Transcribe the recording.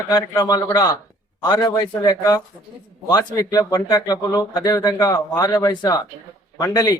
కార్యక్రమాలు కూడా ఆర్యవైశ్యుల యొక్క వాసవి క్లబ్, వంట క్లబ్బులు, అదేవిధంగా ఆర్యవైశ్య మండలి.